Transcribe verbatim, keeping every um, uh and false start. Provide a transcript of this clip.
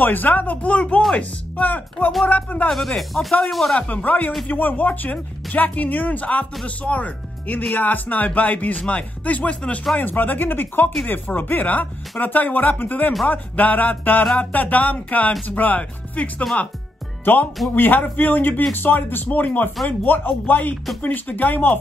Boys, huh? The Blue Boys. Uh, what, what happened over there? I'll tell you what happened, bro. If you weren't watching, Jackie Nunes after the siren. In the arse, no babies, mate. These Western Australians, bro, they're getting a bit cocky there for a bit, huh? But I'll tell you what happened to them, bro. Da da da da da dum cunts, bro. Fixed them up. Dom, we had a feeling you'd be excited this morning, my friend. What a way to finish the game off.